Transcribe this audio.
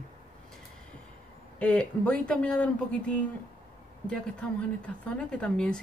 Voy también a dar un poquitín, ya que estamos en esta zona, que también.